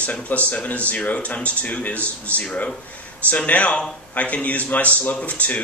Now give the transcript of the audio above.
7 plus 7 is 0 times 2 is 0. So now I can use my slope of 2.